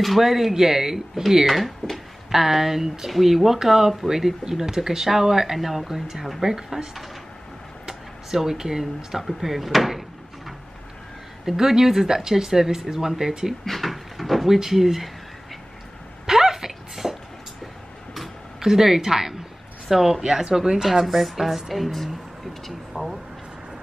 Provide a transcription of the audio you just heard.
It's wedding day here, and we woke up, we did, you know, took a shower, and now we're going to have breakfast so we can start preparing for the day. The good news is that church service is 1:30, which is perfect considering time. So yeah, so we're going to have breakfast and then 8:54.